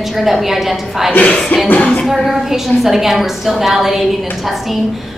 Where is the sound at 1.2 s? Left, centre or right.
Left.